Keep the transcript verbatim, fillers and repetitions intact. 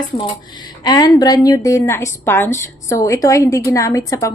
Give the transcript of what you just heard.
Mo. And brand new din na sponge. So, ito ay hindi ginamit sa pag